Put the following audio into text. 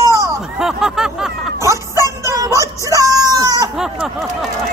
곽상도 멋지다!